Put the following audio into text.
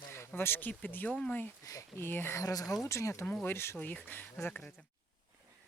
Важкі підйоми і розгалудження, тому вирішили їх закрити.